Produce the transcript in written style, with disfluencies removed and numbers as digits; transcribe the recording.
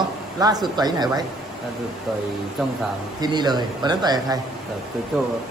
ล่าสุดต่อยที่ไหนไว้ ล่าสุดต่อยช่องสาม ที่นี่เลยวันนั้นต่อยกับใคร กับโจโจ้ครับ